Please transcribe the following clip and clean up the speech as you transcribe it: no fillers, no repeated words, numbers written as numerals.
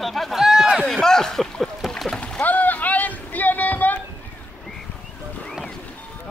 Mach! Weil ein Bier nehmen!